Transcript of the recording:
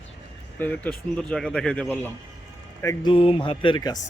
আপনাদের একটা সুন্দর জায়গা দেখাইতে পারলাম, একদম হাতের কাছে।